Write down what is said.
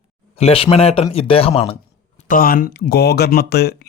ലക്ഷ്മണേട്ടൻ ഇദ്ദേഹമാണ്. താൻ ഗോകർണത്ത്